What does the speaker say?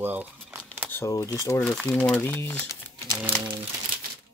Well. So just ordered a few more of these, and